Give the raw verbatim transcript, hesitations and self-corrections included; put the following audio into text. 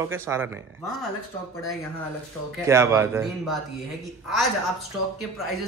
है, सारा नया है। वहाँ अलग स्टॉक पड़ा है, यहाँ अलग स्टॉक है। क्या बात है। मेन बात ये है कि आज आप स्टॉक के प्राइसेस।